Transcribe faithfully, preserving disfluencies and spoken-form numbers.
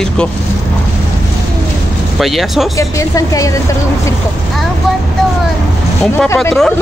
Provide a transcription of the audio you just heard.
Circo. ¿Payasos? ¿Qué piensan que hay adentro de un circo? ¿Un Paw Patrol?